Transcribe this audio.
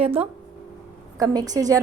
చేద్దాం. ఒక mixie jar.